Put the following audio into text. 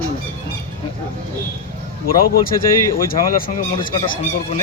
ওরাও বলছে যে ওই ঝামেলার সঙ্গে মরিচ কাটার সম্পর্ক নেই।